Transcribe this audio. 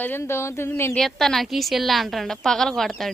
వదిన దోముతుంది, నేను తీస్తా నాకు ఈ సెల్లు అంటాడు, పగల కొడతాడు.